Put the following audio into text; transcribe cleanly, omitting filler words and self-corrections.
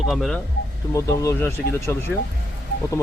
Kamera tüm modlarımız orijinal şekilde çalışıyor. Otomatik.